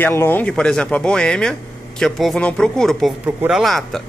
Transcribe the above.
É long, por exemplo, a Bohemia, que o povo não procura, o povo procura lata.